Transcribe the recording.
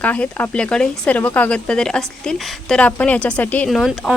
आहेत. आपल्याकडे सर्व कागदपत्रे असतील तर आपण याच्यासाठी नोंद.